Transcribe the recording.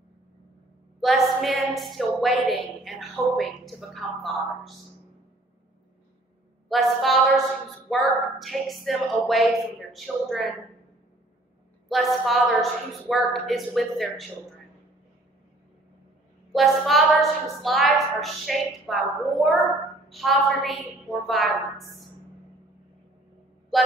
Bless men still waiting and hoping to become fathers. Bless fathers whose work takes them away from their children. Bless fathers whose work is with their children. Bless fathers whose lives are shaped by war, poverty, or violence. Bless